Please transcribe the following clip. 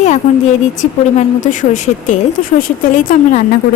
এখন দিয়ে দিচ্ছি পরিমাণ মতো সর্ষের তেল। তো সর্ষের তেলেই তো আমরা রান্না করে।